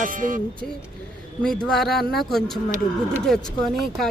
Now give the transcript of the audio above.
ఆశ్రయించి మీ ద్వారా అన్నా కొంచెం మరి బుద్ధి తెచ్చుకొని.